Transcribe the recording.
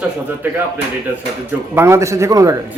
50,000 টাকা আপনার এটার সাথে যোগ হবে। বাংলাদেশের যে কোনো জায়গায়।